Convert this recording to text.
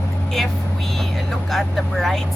If we look at the bright